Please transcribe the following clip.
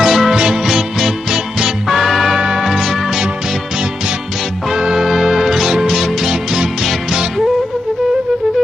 (no speech)